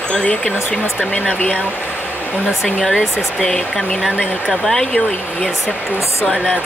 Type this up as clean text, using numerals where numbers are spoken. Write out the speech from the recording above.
Otro día que nos fuimos también había unos señores caminando en el caballo y él se puso a